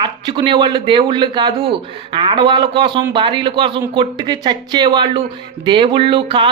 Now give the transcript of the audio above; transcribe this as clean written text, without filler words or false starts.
మార్చుకునే వాళ్ళు దేవుళ్ళు కాదు. ఆడవాళ్ళ కోసం, భార్యల కోసం కొట్టుకు చచ్చేవాళ్ళు దేవుళ్ళు కాదు.